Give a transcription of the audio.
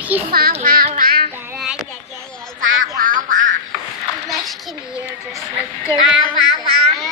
Much can eat or just look around.